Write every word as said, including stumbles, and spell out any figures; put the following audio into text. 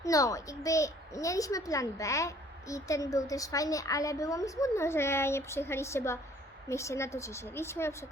No, jakby mieliśmy plan B i ten był też fajny, ale było mi smutno, że nie przyjechaliście, bo my się na to cieszyliśmy.